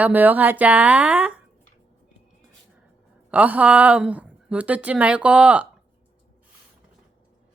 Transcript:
목욕하자. 어허, 물 뜯지 말고.